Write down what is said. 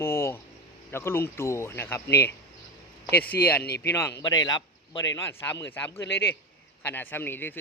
โม แล้วก็ลุงตู่นะครับ นี่ เฮ็ดสี่อันนี่พี่น้องบ่ได้หลับบ่ได้นอน 3 มื้อ 3 คืนเลยเด้ ขนาดส่ำนี้